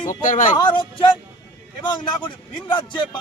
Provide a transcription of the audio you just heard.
প্রত্যাহার হচ্ছে এবং নাগরিক ভিন রাজ্যে।